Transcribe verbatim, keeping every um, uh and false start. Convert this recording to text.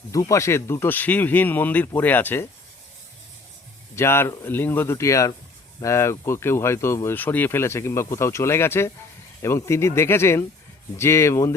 দুপাশে দুটো শিবহীন মন্দির পড়ে আছে, যার লিঙ্গ দুটি আর কেউ হয়তো সরিয়ে ফেলেছে কিংবা কোথাও চলে গেছে। এবং তিনি দেখেছেন যে মন্দির।